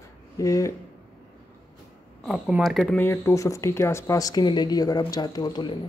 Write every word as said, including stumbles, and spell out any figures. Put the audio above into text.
ये आपको मार्केट में ये टू फिफ्टी के आसपास की मिलेगी अगर आप जाते हो तो लेने।